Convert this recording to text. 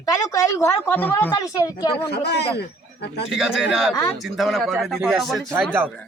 তাহলে এই ঘর কত বড়, তাহলে সে কেমন? ঠিক আছে, এটা চিন্তা ভাবনা করবে দিদি। সাইড দাও।